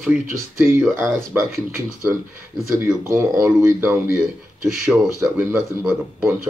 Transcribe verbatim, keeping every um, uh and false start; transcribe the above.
For you to stay your ass back in Kingston instead of you going all the way down there to show us that we're nothing but a bunch of